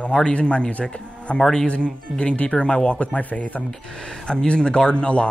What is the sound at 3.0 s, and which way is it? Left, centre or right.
Speech, left.